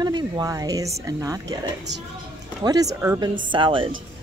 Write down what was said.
Gonna be wise and not get it. What is urban salad?